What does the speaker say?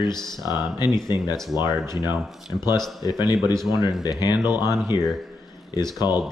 Anything that's large, you know. And plus, if anybody's wondering, the handle on here is called